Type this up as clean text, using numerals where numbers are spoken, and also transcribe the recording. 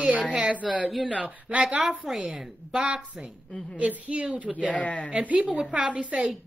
Kid has a, you know, like our friend, boxing is huge with them. And people would probably say,